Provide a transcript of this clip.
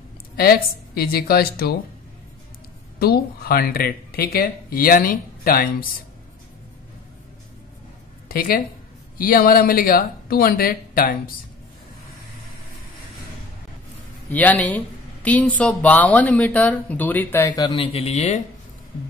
X is equal to 200, ठीक है, यानी टाइम्स, ठीक है, ये हमारा मिलेगा 200 टाइम्स, यानी 352 मीटर दूरी तय करने के लिए।